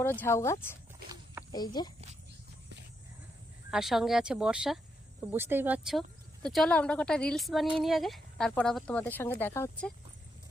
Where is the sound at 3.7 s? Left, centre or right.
Centre.